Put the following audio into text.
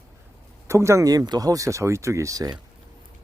통장님 또 하우스가 저 위쪽에 있어요.